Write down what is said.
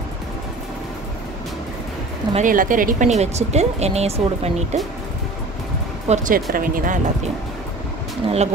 இந்த மாதிரி எல்லாத்தையும் ரெடி பண்ணி வச்சுட்டு எண்ணெயை சூடு பண்ணிவிட்டு பொரிச்சு எடுத்துட வேண்டியதான் எல்லாத்தையும். நல்லா.